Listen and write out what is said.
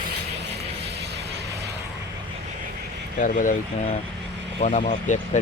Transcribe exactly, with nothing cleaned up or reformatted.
ત્યારબાદ આવી રીતના કોનામાં પેક કરી.